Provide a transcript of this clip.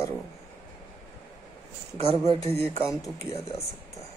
करो, घर बैठे ये काम तो किया जा सकता है।